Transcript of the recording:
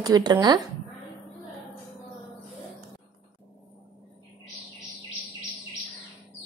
விட்டுருங்க.